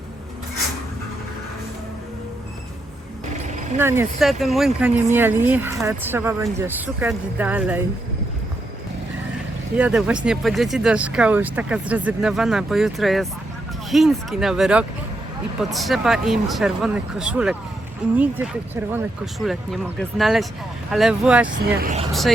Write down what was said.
No niestety młynka nie mieli, trzeba będzie szukać dalej. Jadę właśnie po dzieci do szkoły, już taka zrezygnowana, bo jutro jest chiński Nowy Rok i potrzeba im czerwonych koszulek. I nigdzie tych czerwonych koszulek nie mogę znaleźć, ale właśnie.